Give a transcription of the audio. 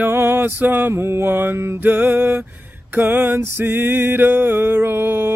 Awesome wonder, consider all.